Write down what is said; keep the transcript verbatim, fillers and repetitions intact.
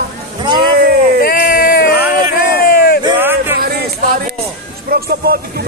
Μπράβο! Ναι, ναι, Παρίς, Παρίς. Σπρώξ' το πόδι του.